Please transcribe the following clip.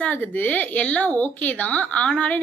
ஆகுது, எல்லாம் ஓகே தான். ஆனாலும்.